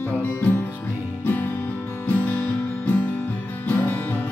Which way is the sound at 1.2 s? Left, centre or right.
Left.